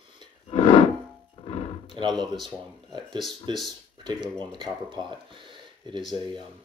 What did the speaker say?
And I love this one. This particular one, the Copperpot. It is a